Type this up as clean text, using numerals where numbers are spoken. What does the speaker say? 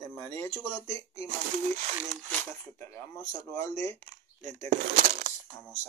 De manera de chocolate y Manduvi lentejas frutales. Vamos a probar de lentejas frutales. Vamos.